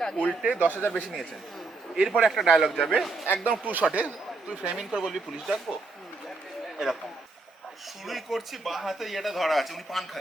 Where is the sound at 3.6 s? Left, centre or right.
Right.